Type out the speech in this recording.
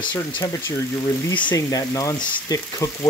A certain temperature, you're releasing that non-stick cookware.